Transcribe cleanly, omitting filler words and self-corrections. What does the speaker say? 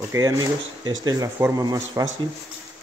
Ok amigos, esta es la forma más fácil.